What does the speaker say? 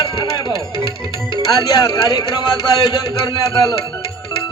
प्रार्थना आहे भाऊ. आज या कार्यक्रमाचं आयोजन करण्यात आलं.